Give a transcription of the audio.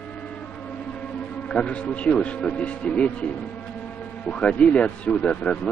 Как же случилось, что десятилетиями уходили отсюда, от родной